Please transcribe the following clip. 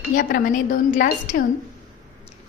याप्रमाणे 2 ग्लास ठेवून.